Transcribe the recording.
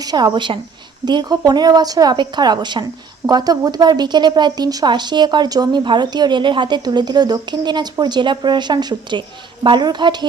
অবসান। দীর্ঘ 15 বছর অপেক্ষার অবসান। গত বুধবার বিকেলে প্রায় 380 একর জমি ভারতীয় রেলের হাতে তুলে দিল দক্ষিণ দিনাজপুর জেলা প্রশাসন সূত্রে। বালুরঘাট।